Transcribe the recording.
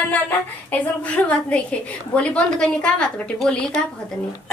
ना ना, ऐसा कोनो बात नहीं है। बोली बंद करनी का बात बाटे? बोली का कहतनी?